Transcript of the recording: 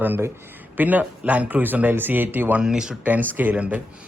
ഉണ്ട്. പിന്നെ land cruise ഉണ്ട്, LC 80 1:10 scale ഉണ്ട്.